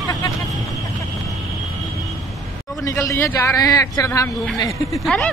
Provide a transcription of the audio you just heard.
लोग निकल दिए, जा रहे हैं अक्षरधाम घूमने। अरे।